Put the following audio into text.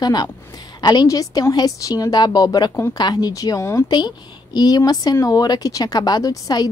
Canal. Além disso, tem um restinho da abóbora com carne de ontem e uma cenoura que tinha acabado de sair.